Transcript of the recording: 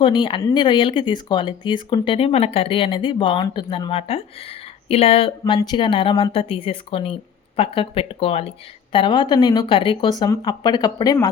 అన్ని రొయ్యలకి తీసుకోవాలి. తీసుకుంటేనే మన కర్రీ అనేది బాగుంటుందన్నమాట. ఇలా మంచిగా నరమంతా తీసేసుకొని పక్కకు పెట్టుకోవాలి. తర్వాత నేను కర్రీ కోసం అప్పటికప్పుడే.